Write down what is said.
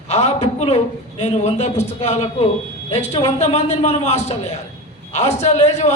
ఆ బుక్కులు నేను 100 పుస్తకాలకు నెక్స్ట్ 100 మందిని మనం హాస్టల్ వేయాలి. హాస్టల్ వేసి.